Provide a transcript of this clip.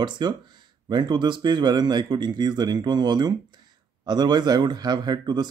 Here, went to this page wherein I could increase the ringtone volume. Otherwise, I would have had to the